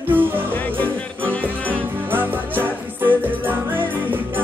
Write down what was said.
La faccia triste dell'America.